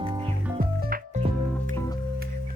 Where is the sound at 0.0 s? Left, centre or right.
Right.